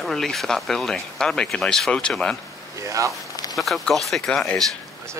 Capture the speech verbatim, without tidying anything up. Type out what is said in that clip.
Relief of that building. That'd make a nice photo, man. Yeah. Look how gothic that is.